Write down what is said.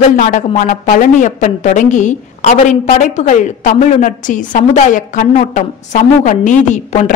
நாடகமான பழனியப்பன் தொடங்கி அவரின் படைப்புகள் தமிழுணர்ச்சி, சமுதாய கண்ணோட்டம், சமூக நீதி போன்ற